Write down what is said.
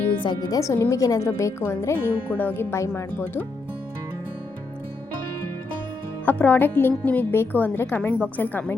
Use ಆಗಿದೆ. So ನಿಮಗೇನಾದರೂ ಬೇಕು ಅಂದರೆ ನೀವು ಕೂಡ ಹೋಗಿ ಬೈ ಮಾಡ್ಬೋದು. ಆ ಪ್ರಾಡಕ್ಟ್ ಲಿಂಕ್ ನಿಮಗೆ ಬೇಕು ಅಂದರೆ ಕಮೆಂಟ್ ಬಾಕ್ಸಲ್ಲಿ ಕಮೆಂಟ್.